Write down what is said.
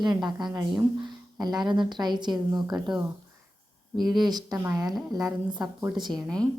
ഉണ്ടാക്കാൻ കഴിയും. എല്ലാവരും ഒന്ന് ട്രൈ ചെയ്ത് നോക്കട്ടോ. വീഡിയോ ഇഷ്ടമായാൽ എല്ലാവരും ഒന്ന് സപ്പോർട്ട് ചെയ്യണേ.